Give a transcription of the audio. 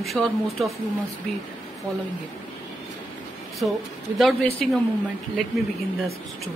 Sure most of you must be following it. So without wasting a moment, let me begin the story.